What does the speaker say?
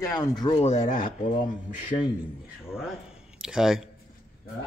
Go and draw that up while I'm machining this, alright? Okay.